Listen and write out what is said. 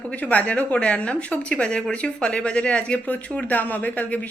কিছু বাজারও করে আনলাম, সবজি বাজার করেছি। ফলের বাজারে আজকে প্রচুর দাম হবে, কালকে।